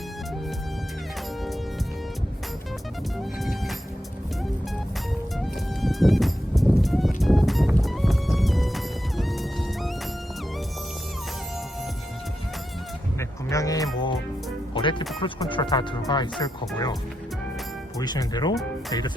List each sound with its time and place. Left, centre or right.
3.2 s music: centre
5.4 s music: centre
13.1 s music: centre
16.4 s speech: centre
18.0 s speech: centre